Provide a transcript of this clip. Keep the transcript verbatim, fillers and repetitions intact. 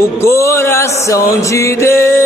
O coração de Deus.